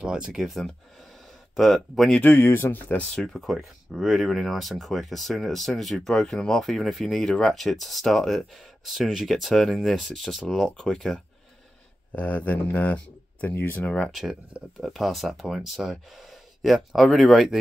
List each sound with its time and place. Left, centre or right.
0.0 s speech: centre
2.2 s speech: left
3.0 s speech: centre
3.4 s speech: centre
12.2 s speech: left
13.6 s speech: left
13.8 s speech: left
14.8 s speech: centre